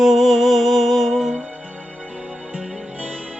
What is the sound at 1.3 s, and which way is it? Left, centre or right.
Music, centre.